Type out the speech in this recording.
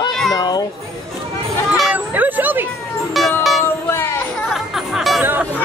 No. You. It was Shelby. No way. No.